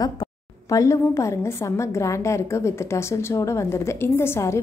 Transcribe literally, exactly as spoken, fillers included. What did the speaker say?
பல்லுவும் பாருங்கள், செம்ம கிராண்டாக இருக்குது. வித் டசல்ஸோடு வந்துடுது இந்த சாரீ.